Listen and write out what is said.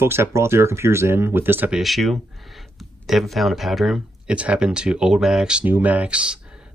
Folks have brought their computers in with this type of issue. They haven't found a pattern. It's happened to old Macs, new Macs.